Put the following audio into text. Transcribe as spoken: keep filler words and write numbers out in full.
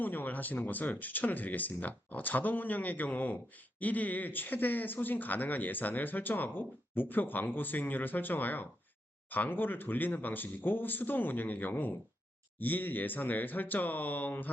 운영을 하시는 것을 추천을 드리겠습니다. 어, 자동 운영의 경우 일 일 최대 소진 가능한 예산을 설정하고 목표 광고 수익률을 설정하여 광고를 돌리는 방식이고, 수동 운영의 경우 이 일 예산을 설정한